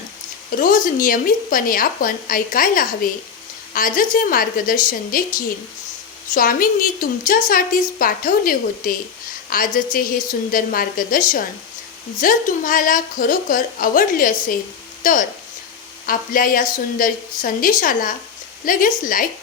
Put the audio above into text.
रोज नियमितपणे आपण ऐकायला हवे. आजचे मार्गदर्शन देखील स्वामींनी तुमच्यासाठीच पाठवले होते. आजचे हे सुंदर मार्गदर्शन जर तुम्हाला खरोखर आवडले असेल तर आपल्या या सुंदर संदेशाला लगेच लाईक.